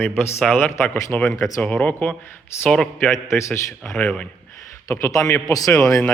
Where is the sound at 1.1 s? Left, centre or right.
Left.